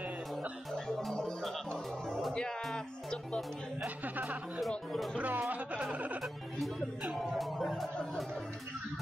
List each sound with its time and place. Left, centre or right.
0.8 s music: centre
3.8 s chuckle: right
4.6 s music: centre
5.2 s music: right
6.2 s music: centre